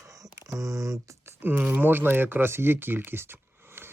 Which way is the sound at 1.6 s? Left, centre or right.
Right.